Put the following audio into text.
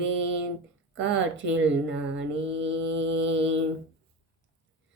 காற்றில் நானே.